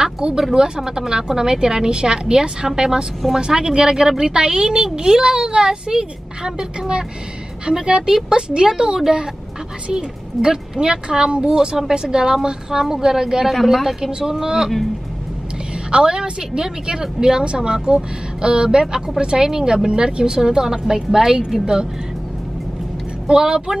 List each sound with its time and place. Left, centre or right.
0.0 s a sound: right
0.6 s a woman's voice: right
13.5 s speech: centre
14.0 s a woman's voice: centre
15.9 s a woman's voice: right
19.9 s a woman's voice: right
23.2 s a woman's voice: right